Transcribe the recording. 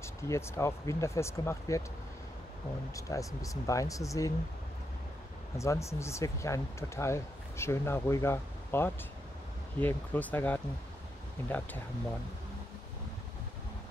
Die jetzt auch winterfest gemacht wird. Und da ist ein bisschen Wein zu sehen. Ansonsten ist es wirklich ein total schöner, ruhiger Ort hier im Klostergarten in der Abtei Hamborn.